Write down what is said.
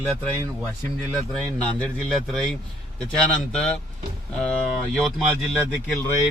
जिल्ह्यात राहील, वाशिम जिल्ह्यात राहील, नांदेड जिल्ह्यात राहील, त्याच्यानंतर यवतमाळ जिल्ह्यात देखील राहील.